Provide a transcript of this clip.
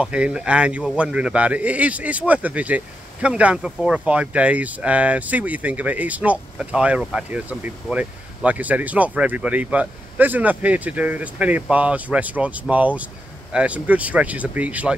Hin and you were wondering about it, it's worth a visit. Come down for 4 or 5 days, see what you think of it. It's not Pattaya or Pattaya, as some people call it. Like I said, it's not for everybody, but there's enough here to do. There's plenty of bars, restaurants, malls, some good stretches of beach like